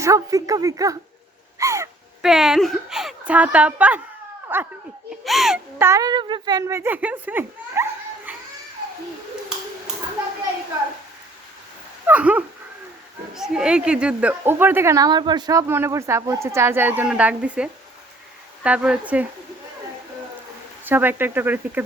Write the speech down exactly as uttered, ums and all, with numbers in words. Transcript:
সব ফিক্কা ফিক্কা প্যান, ছাতা, পান, তারের উপরে প্যান বেজে গেছে। এই কি যুদ্ধ! উপর থেকে নামার পর সব মনে পড়ছে। আপু হচ্ছে চার্জারের জন্য ডাক দিছে, তারপর হচ্ছে সব একটা একটা করে ফিক্কা।